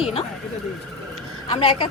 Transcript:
না? আমরা এক এক।